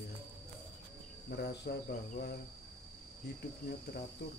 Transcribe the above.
Merasa bahwa hidupnya teratur.